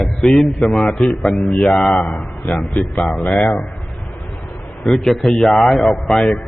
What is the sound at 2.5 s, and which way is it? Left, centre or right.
Speech, left.